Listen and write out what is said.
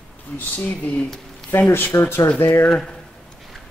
You see the fender skirts are there.